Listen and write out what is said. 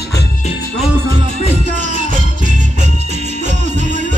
Todos a la pista. Todos a bailar.